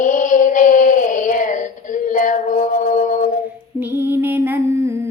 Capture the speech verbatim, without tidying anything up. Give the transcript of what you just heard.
ನೀನೇ ಎಲ್ಲವೂ. ನೀನೆ ನನ್ನ.